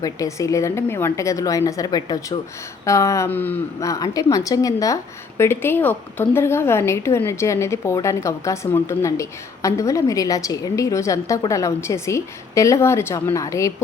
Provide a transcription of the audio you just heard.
పెట్టేసి, లేదంటే మీ వంటగదిలో అయినా సరే పెట్టొచ్చు. అంటే మంచం కింద పెడితే తొందరగా నెగిటివ్ ఎనర్జీ అనేది పోవడానికి అవకాశం ఉంటుందండి. అందువల్ల మీరు ఇలా చేయండి. ఈరోజు అంతా కూడా అలా ఉంచేసి తెల్లవారుజామున రేపు.